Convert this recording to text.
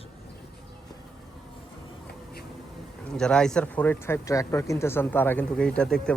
যারা আইসার 485 ট্র্যাক্টর কিনতে চান তারা কিন্তু এইটা দেখতে।